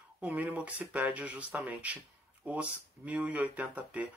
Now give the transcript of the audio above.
O mínimo que se pede é justamente os 1080p.